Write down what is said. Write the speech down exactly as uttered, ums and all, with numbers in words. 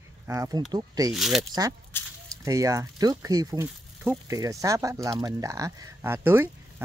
À, phun thuốc trị rệp sáp. Thì à, trước khi phun thuốc trị rệp sáp á, là mình đã à, tưới.